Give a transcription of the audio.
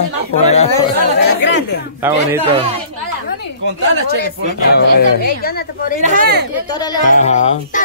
Grande. Está bonito. Contala, che. Ajá.